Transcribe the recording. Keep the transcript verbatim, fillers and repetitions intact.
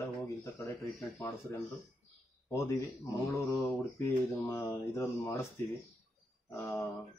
ಹೋಗಿ ಇಂಥ ಕಡೆ ಟ್ರೀಟ್ಮೆಂಟ್ ಮಾಡಿಸ್ರಿ ಅಂದರು. ಹೋದಿವಿ. ಮಂಗಳೂರು, ಉಡುಪಿ ಇದು ಇದರಲ್ಲಿ ಮಾಡಿಸ್ತೀವಿ.